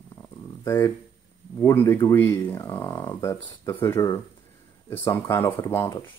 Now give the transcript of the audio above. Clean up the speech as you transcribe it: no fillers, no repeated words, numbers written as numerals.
They wouldn't agree that the filter is some kind of advantage.